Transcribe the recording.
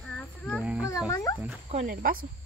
Vean el pastel. Con el vaso.